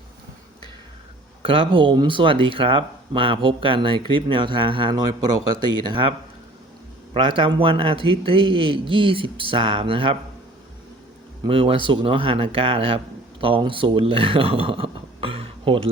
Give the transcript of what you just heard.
ครับผมสวัสดีครับ มาพบกันในคลิปแนวทางฮานอยปกตินะครับ ประจำวันอาทิตย์ที่ 23 นะครับ มือวันศุกร์เนาะฮานากานะครับ ตองศูนย์เลย โหด